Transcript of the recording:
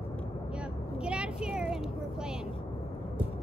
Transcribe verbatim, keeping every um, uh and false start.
Yeah. Get out of here and we're playing.